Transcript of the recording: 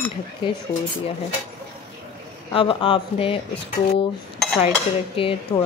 ढक के छोड़ दिया है। अब आपने उसको साइड पर रख के थोड़ा।